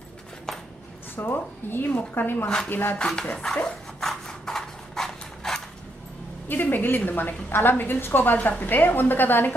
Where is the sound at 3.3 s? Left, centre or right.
Centre.